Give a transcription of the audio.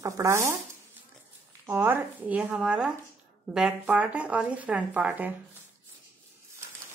कपड़ा है और ये हमारा बैक पार्ट है और ये फ्रंट पार्ट है।